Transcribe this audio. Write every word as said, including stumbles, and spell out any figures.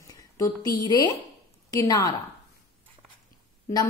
तो तीरे किनारा।